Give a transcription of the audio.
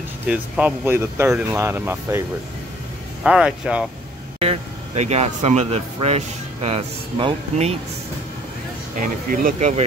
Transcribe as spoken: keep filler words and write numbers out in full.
Is probably the third in line of my favorite. All right, y'all. Here they got some of the fresh uh, smoked meats. And if you look over